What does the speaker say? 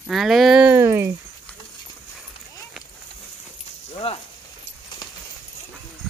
มาเลย